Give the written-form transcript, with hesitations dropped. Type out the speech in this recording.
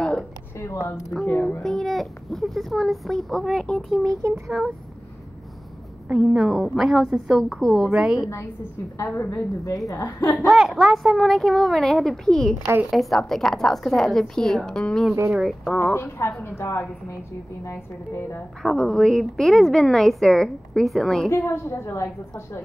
She loves the camera. Oh, Beta, you just want to sleep over at Auntie Megan's house? I know. My house is so cool, right? This is the nicest you've ever been to Beta. What? Last time when I came over and I had to pee, I stopped at Kat's house because I had to pee, and me and Beta were, oh. I think having a dog has made you be nicer to Beta. Probably. Beta's been nicer recently. Look at how she does her legs. That's how she like.